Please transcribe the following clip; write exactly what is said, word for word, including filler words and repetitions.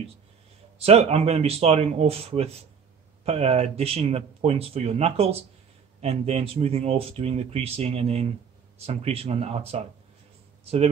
So I'm gonna be starting off with uh, dishing the points for your knuckles, and then smoothing off, doing the creasing, and then some creasing on the outside. So there.